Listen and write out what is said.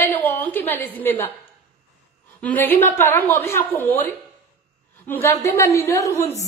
Wawanke malezi mema. Mrenge mapara mwapveha Komori. Mgarde ma mineurs hondzia.